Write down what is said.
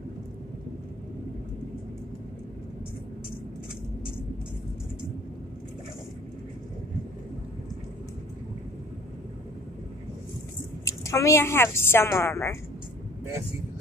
Tell me I have some armor. Matthew.